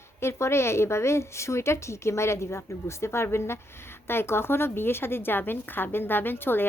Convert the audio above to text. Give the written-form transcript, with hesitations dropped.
এরপরে এভাবে সুইটা ঠিকই মাইরা দিবে, আপনি বুঝতে পারবেন না। তাই কখনো বিয়ে শাদী যাবেন, খাবেন দাবেন, চলে।